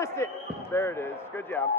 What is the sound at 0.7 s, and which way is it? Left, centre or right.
Speech, centre.